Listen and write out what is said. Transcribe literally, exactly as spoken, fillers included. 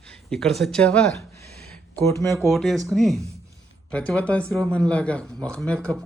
ఇక్కడ సచ్చావా? కోటు మీద కోటు వేసుకుని ప్రతివతా శిరోమణిలాగా ముఖం మీద కప్పు.